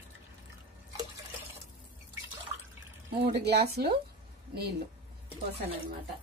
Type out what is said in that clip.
3 గ్లాసులు నీళ్లు పోసాను అనమాట.